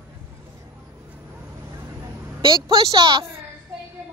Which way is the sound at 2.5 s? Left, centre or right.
Right.